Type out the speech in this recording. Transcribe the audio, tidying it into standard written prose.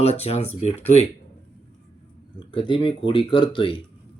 मला चान्स भेटतोय, कधी मी खोडी करतोय.